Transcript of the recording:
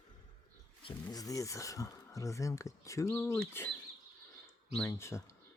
Чи мені здається, що резинка чуть менша.